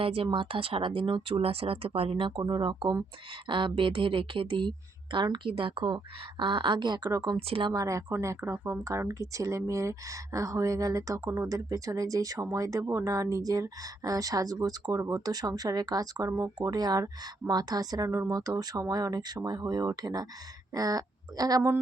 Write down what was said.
যে মাথা সারাদিনও চুল আঁচড়াতে পারি না, কোনো রকম বেঁধে রেখে দিই। কারণ কি দেখো, আগে একরকম ছিলাম আর এখন একরকম। কারণ কি ছেলে মেয়ে হয়ে গেলে তখন ওদের পেছনে যেই সময় দেব না নিজের সাজগোজ করব, তো সংসারের কাজকর্ম করে আর মাথা আঁচড়ানোর মতো সময় অনেক সময় হয়ে ওঠে না। এমন।